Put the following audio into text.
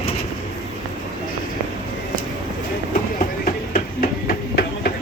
(no speech)